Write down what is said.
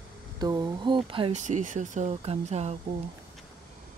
또 호흡할 수 있어서 감사하고.